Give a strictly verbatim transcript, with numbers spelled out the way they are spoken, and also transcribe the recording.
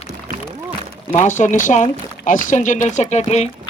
Master Nishant, Assistant General Secretary.